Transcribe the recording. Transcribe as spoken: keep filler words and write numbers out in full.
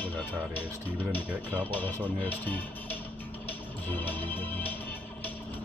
With the Atari S T, we didn't get crap like this on the S T. This is an Amiga.